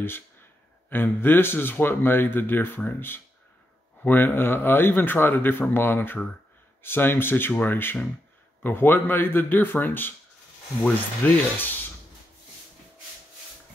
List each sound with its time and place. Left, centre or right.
0.8 s speech: left
11.2 s speech: left